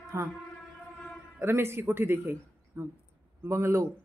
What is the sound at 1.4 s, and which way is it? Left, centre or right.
Speech, right.